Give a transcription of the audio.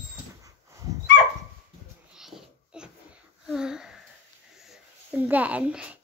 And then